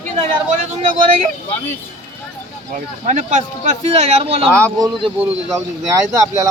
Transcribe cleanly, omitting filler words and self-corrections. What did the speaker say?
30,000 बोले तुमने गोरे के? मैंने 25,000 बोला. हा, बोलू दे, बोलू दे, जाऊ दे, न्यायचं आपल्याला.